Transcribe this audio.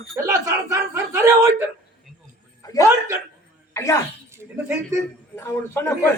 எல்லாம் சர சர சர சரியா ஓடிட்டேன். ஓடிட்டேன். ஐயா, என்ன செய்து? நான் ஒண்ணு சொன்ன.